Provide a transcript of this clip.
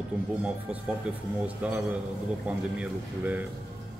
Un boom, a fost foarte frumos, dar după pandemie lucrurile